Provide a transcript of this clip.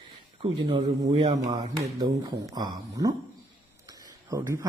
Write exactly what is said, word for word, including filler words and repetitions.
အခုကျွန်တော်တို့မွေးရမှာနှစ်သုံးခွန် R ပေါ့နော်ဟုတ်ဒီ။